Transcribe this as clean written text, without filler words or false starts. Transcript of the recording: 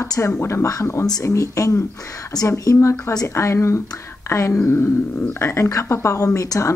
Atem oder machen uns irgendwie eng. Also wir haben immer quasi ein Körperbarometer an.